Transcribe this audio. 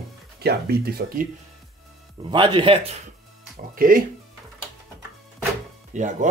que habita isso aqui. Vá de retro, ok? E agora